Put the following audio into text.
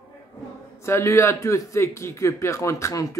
Salut à tous, c'est Kike Perron.